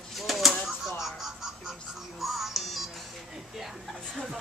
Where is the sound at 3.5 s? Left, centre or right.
Centre.